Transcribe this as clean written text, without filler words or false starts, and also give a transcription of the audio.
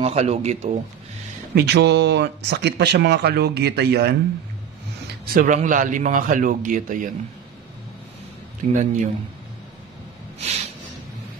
Mga kalugit, oh. Medyo sakit pa siya, mga kalugit, ayan. Sobrang lalim, mga kalugit, ayan. Tingnan niyo.